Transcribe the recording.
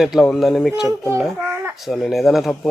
ఇట్లా ఉందని మీకు చెప్తున్నా. సో నేను ఏదైనా తప్పు.